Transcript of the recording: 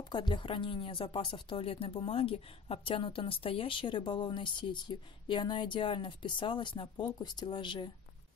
Коробка для хранения запасов туалетной бумаги обтянута настоящей рыболовной сетью, и она идеально вписалась на полку в стеллаже.